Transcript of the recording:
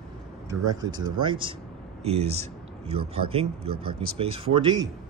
Directly to the right is your parking space 4D.